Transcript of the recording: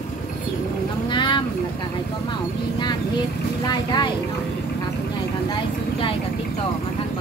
สิ่งงามๆแล้วก็ให้ป้าเมามีงานเฮ็ดมีรายได้เนาะถ้าผู้ใหญ่ท่านใดสนใจก็ติดต่อมาทาง